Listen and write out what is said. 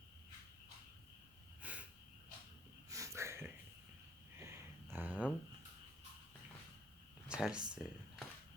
다음 찰스.